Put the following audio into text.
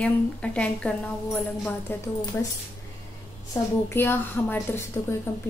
Attend करना वो अलग बात है। तो वो बस सब हो गया, हमारी तरफ से तो कोई कंप्लेंट।